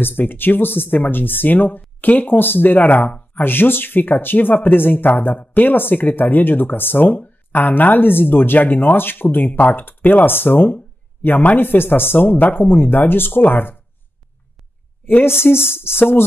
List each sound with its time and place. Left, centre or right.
0.0 s speech: left
15.0 s speech: left